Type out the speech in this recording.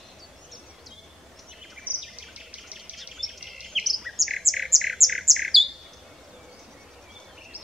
(no speech)